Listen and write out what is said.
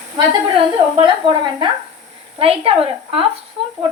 வத்தப்பொடி வந்து ரொம்பலாம் போட வேண்டாம், லைட்டாக ஒரு 1/2 ஸ்பூன்.